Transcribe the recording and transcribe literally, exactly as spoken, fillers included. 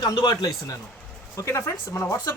అందుబాటులో ఇస్తున్నాను. ఓకేనా ఫ్రెండ్స్? మన వాట్సాప్.